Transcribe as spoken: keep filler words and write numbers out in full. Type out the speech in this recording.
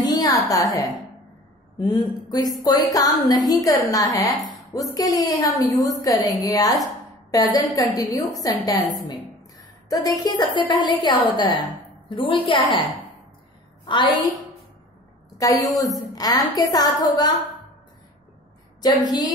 नहीं आता है, कोई, कोई काम नहीं करना है, उसके लिए हम यूज करेंगे आज present continue sentence में। तो देखिए सबसे पहले क्या होता है, रूल क्या है, आई का यूज एम के साथ होगा। जब ही।